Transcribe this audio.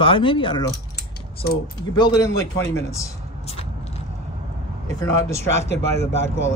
Maybe, I don't know. So you build it in like 20 minutes if you're not distracted by the bad quality.